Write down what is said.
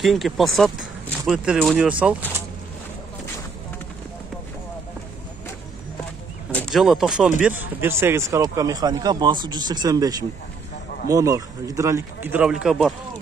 Кийинки Passat B3 универсал. Жылы 91, 1.8 коробка механика, баасы 185 миң. Моно, гидравлика бар.